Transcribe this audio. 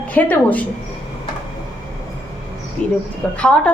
খেতে বসে। বিরক্তিকর খাওয়াটা।